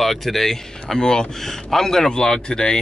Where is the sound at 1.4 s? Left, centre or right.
Centre.